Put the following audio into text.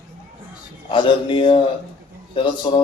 आदरणीय शरद सोनवणे.